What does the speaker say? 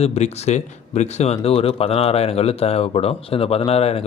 Bricks வந்து ஒரு 16,000 கல் தேவைப்படும். ஸோ இந்த 16,000.